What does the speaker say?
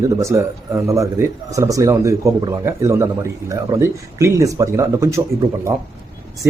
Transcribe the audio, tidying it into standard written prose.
இந்த பஸ்ஸில் நல்லா இருக்குது. சில பஸ்லாம் வந்து கோபப்படுவாங்க, இதில் வந்து அந்த மாதிரி இல்லை. அப்புறம் வந்து க்ளீன்லெஸ் பார்த்தீங்கன்னா இன்னும் கொஞ்சம் இம்ப்ரூவ் பண்ணலாம்.